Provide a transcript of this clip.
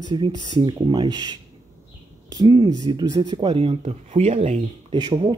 225 mais 15, 240. Fui além. Deixa eu voltar.